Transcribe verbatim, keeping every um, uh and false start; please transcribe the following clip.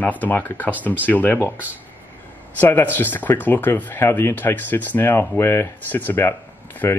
Aftermarket custom sealed airbox. So that's just a quick look of how the intake sits now, where it sits about thirty.